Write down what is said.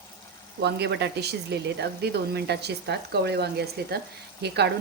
वांगे बटाटे शिजलेले आहेत, अगदी 2 मिनिटात शिजतात. कवळे वांगे असले तर हे काढून.